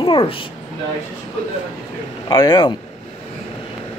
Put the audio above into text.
Yours. Nice. You should put that on YouTube. I am.